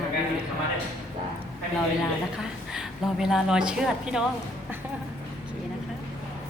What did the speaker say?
รอเวลานะคะ รอเวลารอเชือดพี่น้อง โอเคนะคะ